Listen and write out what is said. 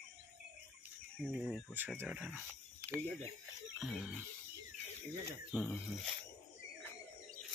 এই পরিষ্কার জায়গাটা। হুম হুম।